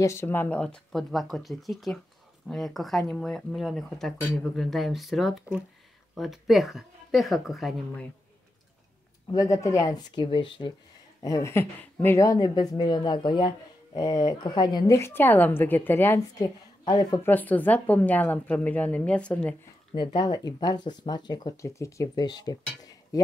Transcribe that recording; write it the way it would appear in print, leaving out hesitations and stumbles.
Jeszcze mamy od po dwa kotleciki. Kochani moje, mielonych, o tak oni wyglądają w środku. Od pycha, pycha, kochani moi. Wegetariańskie wyszli. Miliony bez milionego. Ja, kochani, nie chciałam wegetariańskie, ale po prostu zapomniałam про mielone mięso, nie dała i bardzo smacznie kotleciki wyszli.